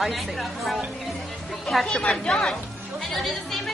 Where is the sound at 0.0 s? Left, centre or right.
Centre.